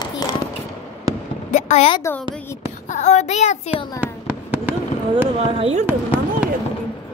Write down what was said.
Ya. De, aya doğru git. Orada yatıyorlar. Orada da var. Hayırdır, bunlar ne oluyor bugün?